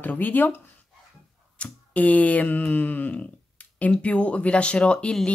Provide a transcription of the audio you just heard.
Video. E in più vi lascerò il